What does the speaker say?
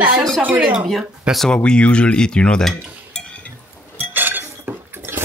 Ça relève bien. That's what we usually eat, you know that.